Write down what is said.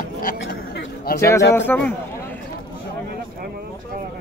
Nechaga so'rasizlarmi?